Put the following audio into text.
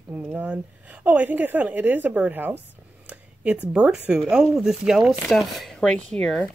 Moving on. Oh, I think I found it. It is a birdhouse. It's bird food. Oh, this yellow stuff right here.